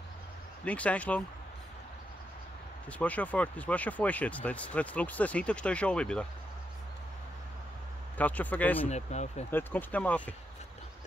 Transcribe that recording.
Links einschlagen. Das war schon falsch, das war schon falsch jetzt. Jetzt druckst du das Hintergestell schon runter wieder. Kannst du schon vergessen. Komm ich nicht mehr auf. Jetzt kommst du nicht mehr auf.